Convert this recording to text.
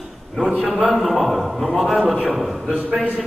No children, no mother. No mother, no children. The space.